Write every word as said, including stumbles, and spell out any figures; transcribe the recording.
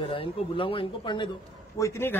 इनको बुलाऊंगा, इनको पढ़ने दो। वो इतनी।